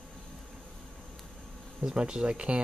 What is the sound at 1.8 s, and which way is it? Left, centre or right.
Speech, right.